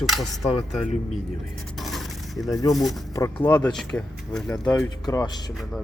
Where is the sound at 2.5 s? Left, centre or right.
Centre.